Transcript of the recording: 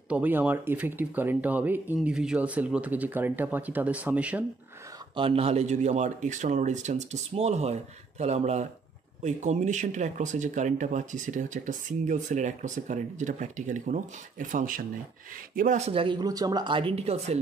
তবেই আমার এফেক্টিভ কারেন্টটা হবে ইন্ডিভিজুয়াল সেলগুলো থেকে যে কারেন্টটা পাচ্ছি তাদের সামেশন। আর নাহলে যদি আমার এক্সটার্নাল রেজিস্ট্যান্সটা স্মল হয়, তাহলে আমরা ওই কম্বিনেশনটার অ্যাক্রসে যে কারেন্টটা পাচ্ছি সেটা হচ্ছে একটা সিঙ্গেল সেলের অ্যাক্রসে কারেন্ট, যেটা প্র্যাকটিক্যালি কোনো এর ফাংশন নেই। এবার আসা যাক, এগুলো হচ্ছে আমরা আইডেন্টিক্যাল সেল।